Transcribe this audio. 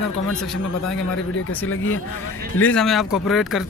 और comment section में बताएं कि हमारी वीडियो कैसी लगी है। प्लीज़ हमें आप कोऑपरेट कर।